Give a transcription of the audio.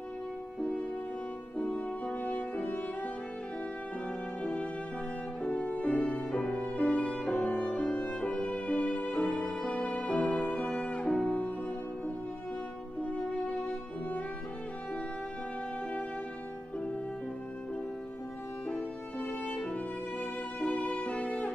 (no speech)